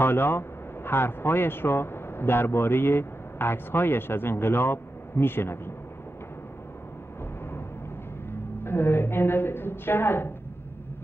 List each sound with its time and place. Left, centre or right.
0.0 s speech: left
8.3 s a woman's voice: left